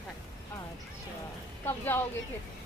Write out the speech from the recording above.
अच्छा, कब जाओगे फिर?